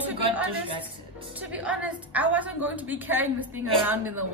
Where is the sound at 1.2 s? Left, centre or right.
Centre.